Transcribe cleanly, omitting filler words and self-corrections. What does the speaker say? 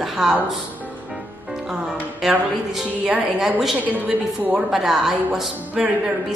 The house early this year, and I wish I can do it before, but I was very, very busy.